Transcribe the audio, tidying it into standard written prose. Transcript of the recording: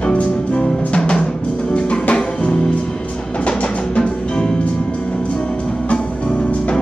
(no speech)